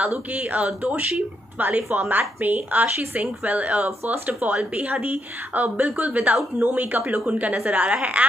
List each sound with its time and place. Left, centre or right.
0.0 s speech: right